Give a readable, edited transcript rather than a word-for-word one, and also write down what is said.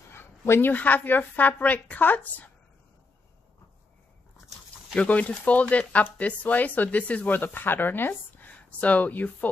When you have your fabric cut, you're going to fold it up this way. So this is where the pattern is. So you